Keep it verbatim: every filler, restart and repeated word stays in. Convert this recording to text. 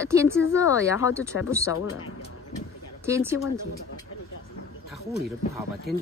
天气热，然后就全部熟了。天气问题。他护理的不好吧？天。